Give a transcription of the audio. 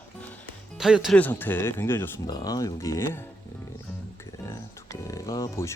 타이어 트레드 상태 굉장히 좋습니다. 여기 이렇게 두께가 보이실.